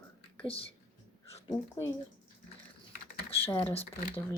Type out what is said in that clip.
Якась штука є. Так, ще раз продивляюсь.